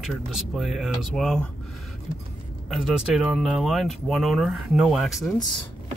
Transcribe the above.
Display as well. As it does state on the lines, one owner, no accidents.